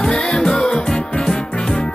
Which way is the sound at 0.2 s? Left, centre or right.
Centre.